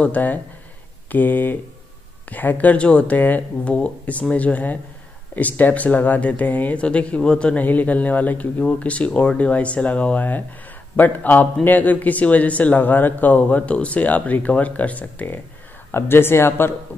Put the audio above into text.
होता है कि हैकर जो होते हैं वो इसमें जो है स्टेप्स लगा देते हैं। तो देखिए वो तो नहीं निकलने वाला क्योंकि वो किसी और डिवाइस से लगा हुआ है, बट आपने अगर किसी वजह से लगा रखा होगा तो उसे आप रिकवर कर सकते हैं। अब जैसे यहाँ पर